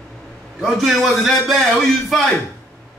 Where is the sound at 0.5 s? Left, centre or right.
Centre.